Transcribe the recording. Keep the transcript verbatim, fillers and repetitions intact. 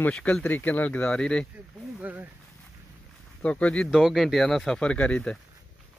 मुश्किल तरीके नाल गुजारी रहे। तो कोई जी दो घंटे ना सफ़र करी ते।